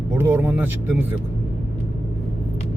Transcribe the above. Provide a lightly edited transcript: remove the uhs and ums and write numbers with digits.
Burada ormandan çıktığımız yok.